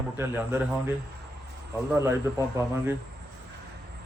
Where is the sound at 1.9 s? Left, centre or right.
Centre.